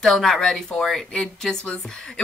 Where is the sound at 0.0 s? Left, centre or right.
Centre.